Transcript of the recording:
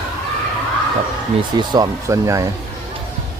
ครับมีสีส้มส่วนใหญ่